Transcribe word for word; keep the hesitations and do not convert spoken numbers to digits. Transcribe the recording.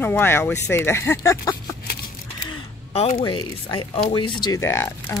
Know why I always say that. Always. I always do that.